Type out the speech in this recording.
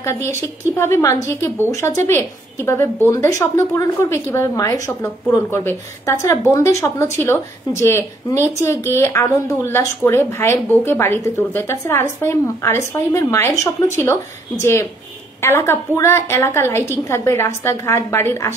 দিয়ে সে কিভাবে মানজিয়াকে বউ সাজাবে, কিভাবে বোনদের স্বপ্ন পূরণ করবে, কিভাবে মায়ের স্বপ্ন পূরণ করবে। তাছাড়া বোনদের স্বপ্ন ছিল যে নেচে গেয়ে আনন্দ উল্লাস করে ভাইয়ের বউকে বাড়িতে তুলবে। তাছাড়া আরএস ফাহিমের মায়ের স্বপ্ন ছিল যে এলাকা, পুরা এলাকা লাইটিং থাকবে, রাস্তাঘাট, বাড়ির।